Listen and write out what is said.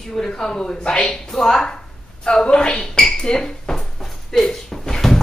You what a combo is. Block, elbow, hip, bitch.